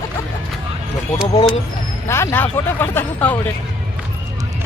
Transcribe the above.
Photo પડો તો. ના ના, ફોટો પડતા ના આવડે.